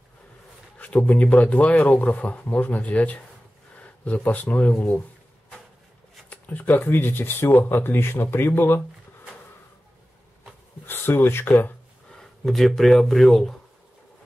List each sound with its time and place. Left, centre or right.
0.7 s speech: left
6.3 s speech: left
10.9 s speech: left
12.2 s speech: centre